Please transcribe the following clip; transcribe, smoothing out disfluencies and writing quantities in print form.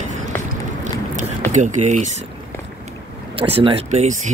Okay, it's a nice place.